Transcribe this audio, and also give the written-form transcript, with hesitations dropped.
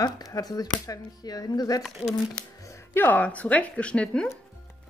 Hat sie sich wahrscheinlich hier hingesetzt und ja, zurechtgeschnitten.